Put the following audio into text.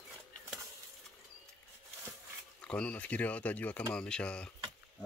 Kwani unafikiria hawatajua kama amesha?